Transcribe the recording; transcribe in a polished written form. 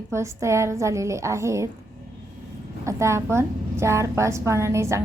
Wafers तयार झालेले आहेत. आता आपण 4-5 पाण्याने चांगले.